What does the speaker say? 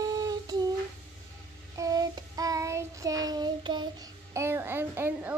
D H I J K L M N O.